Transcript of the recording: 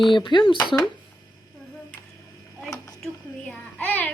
Yapıyor musun? Ay, ya.